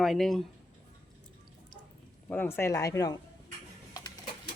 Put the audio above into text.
น่อยหนึ่ง บ่ต้องใส่หลายพี่น้อง